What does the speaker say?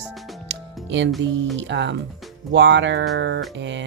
In the water and